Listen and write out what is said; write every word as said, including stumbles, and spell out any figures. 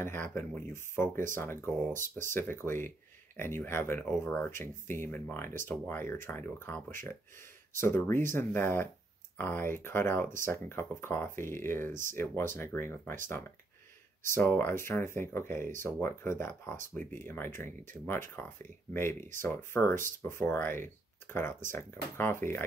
Happen when you focus on a goal specifically and you have an overarching theme in mind as to why you're trying to accomplish it. So the reason that I cut out the second cup of coffee is it wasn't agreeing with my stomach. So I was trying to think, okay, so what could that possibly be? Am I drinking too much coffee? Maybe. So at first, before I cut out the second cup of coffee, I